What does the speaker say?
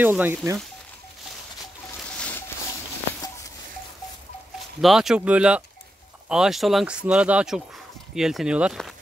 Yoldan gitmiyor? Daha çok böyle ağaçlı olan kısımlara daha çok yelteniyorlar.